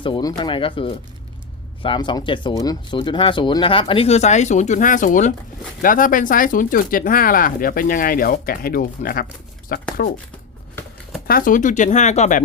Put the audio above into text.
0ข้างในก็คือ 3270 0.50 นะครับ อันนี้คือไซส์ 0.50 แล้วถ้าเป็นไซส์ 0.75 ล่ะ เดี๋ยวเป็นยังไง เดี๋ยวแกะให้ดูนะครับ สักครู่ ถ้า 0.75 ก็แบบ